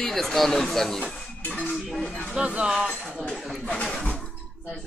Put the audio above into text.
いいですか、ノンさんに。どうぞ。